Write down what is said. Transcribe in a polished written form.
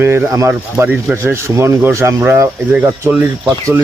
আমার বাড়ির পাশে সুমন ঘোষ, আমরা এই জায়গা 40-45।